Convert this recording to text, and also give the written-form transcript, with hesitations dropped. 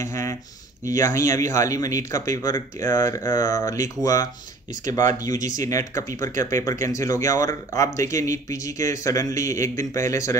हैं। यहीं अभी हाल ही में नीट का पेपर लीक हुआ, इसके बाद यूजीसी नेट का पेपर कैंसिल हो गया। और आप देखिए नीट पीजी के सडनली एक दिन पहले।